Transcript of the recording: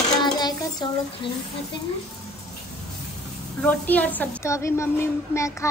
आ जाएगा। चलो खाना खाते हैं, रोटी और सब्जी। तो अभी मम्मी मैं खा।